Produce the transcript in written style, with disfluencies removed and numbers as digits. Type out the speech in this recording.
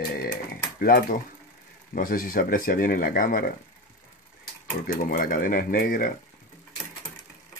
Plato. No sé si se aprecia bien en la cámara, porque como la cadena es negra.